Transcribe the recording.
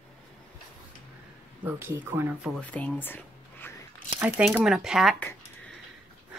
Low-key corner full of things. I think I'm gonna pack.